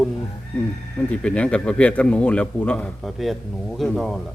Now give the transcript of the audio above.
มันสิเป็นหยังกับประเภทกับหนูแหล้วปู่เนาะ ประเภทหนูคือเก่าล่ะ